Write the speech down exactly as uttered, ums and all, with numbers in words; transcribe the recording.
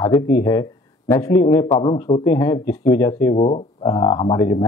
देती है। नेचुरली उन्हें प्रॉब्लम्स होते हैं जिसकी वजह से वो आ, हमारे जो।